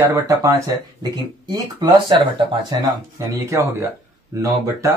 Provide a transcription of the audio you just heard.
4/5 है, लेकिन 1 प्लस 4/5 है ना, यानी ये क्या हो गया 9।